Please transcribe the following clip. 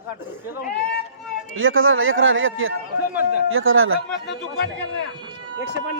एकच राहिला, एक राहिला, एक एक एक राहिला. 150.